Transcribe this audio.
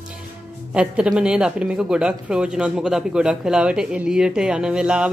ඇත්තටම නේද අපිට මේක ගොඩක් ප්‍රයෝජනවත්. මොකද අපි ගොඩක් වෙලාවට එළියට යන වෙලාව.